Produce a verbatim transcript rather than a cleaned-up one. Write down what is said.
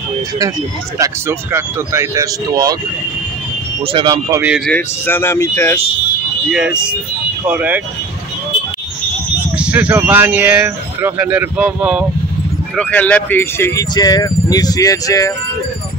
W taksówkach tutaj też tłok. Muszę wam powiedzieć, za nami też jest korek. Skrzyżowanie, trochę nerwowo, trochę lepiej się idzie niż jedzie.